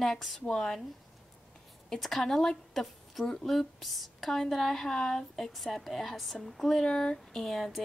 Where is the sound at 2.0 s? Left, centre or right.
Centre.